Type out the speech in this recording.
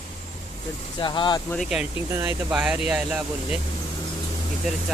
तर चहा आतमध्ये कॅन्टीन तर नाही, तर बाहेर यायला बोलले. इतर.